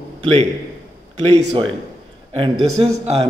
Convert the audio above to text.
clay soil. And this is I am